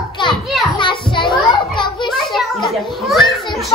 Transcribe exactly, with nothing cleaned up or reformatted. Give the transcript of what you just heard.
Наша елка вышивка.